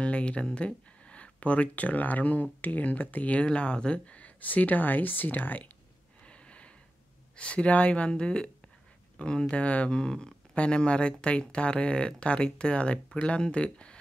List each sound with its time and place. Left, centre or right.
0.0 s speech: left
6.2 s a sound: left
7.3 s speech: left